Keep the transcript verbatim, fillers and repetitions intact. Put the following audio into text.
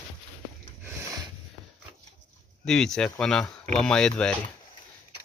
Дивіться, як вона ламає двері.